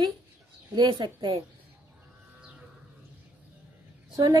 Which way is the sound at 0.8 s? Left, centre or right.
Right.